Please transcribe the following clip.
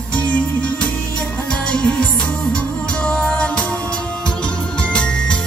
日夜来思恋。